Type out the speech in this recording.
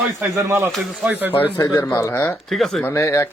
6 সাইজের মাল আছে, 6 সাইজের। 6 সাইজের মাল, হ্যাঁ। ঠিক আছে। মানে এক।